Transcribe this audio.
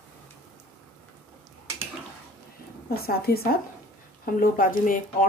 और साथ ही साथ हम लोग बाजू में एक और।